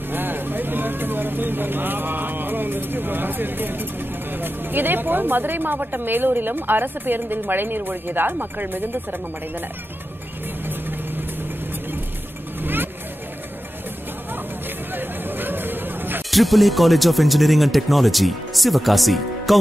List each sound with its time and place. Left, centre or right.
0.1 s vehicle: right
4.3 s speech: right
15.0 s a sound: right
16.3 s speech: centre